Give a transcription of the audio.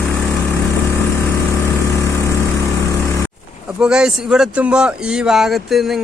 അപ്പോൾ ഗൈസ്, ഇവിടെ എത്തുമ്പോൾ ഈ ഭാഗത്ത് നിന്ന്.